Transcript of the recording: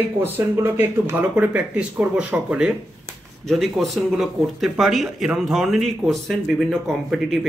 এই কোশ্চেনগুলোকে একটু ভালো করে প্র্যাকটিস করব সকলে, যদি কোশ্চেনগুলো করতে পারি। এরম ধরনেরই কোশ্চেন বিভিন্ন কম্পিটিটিভ।